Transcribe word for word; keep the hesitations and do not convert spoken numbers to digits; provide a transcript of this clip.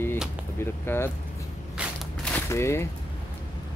Lebih dekat. Oke.